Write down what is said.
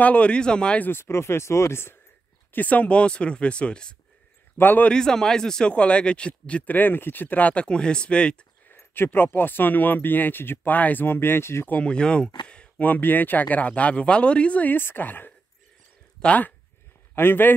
Valoriza mais os professores que são bons professores. Valoriza mais o seu colega de treino que te trata com respeito, te proporciona um ambiente de paz, um ambiente de comunhão, um ambiente agradável. Valoriza isso, cara. Tá? Ao invés